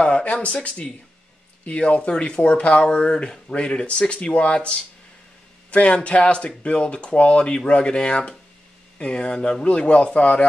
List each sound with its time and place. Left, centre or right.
0.0 s speech: left